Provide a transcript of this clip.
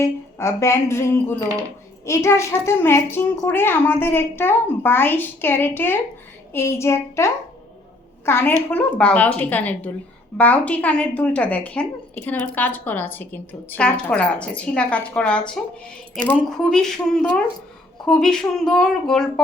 Band রিংগুলো, এটার সাথে matching করে আমাদের একটা 22 ক্যারেটের এই যে একটা কানের হলো বাউটি কানের দুল। বাউটি কানের দুলটা দেখেন, এখানে আবার কাজ করা আছে কিন্তু, কাজ করা আছে, ছিলা কাজ করা আছে এবং খুবই সুন্দর, খুবই সুন্দর গোল।